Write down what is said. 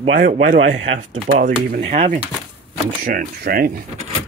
Why do I have to bother even having insurance, right?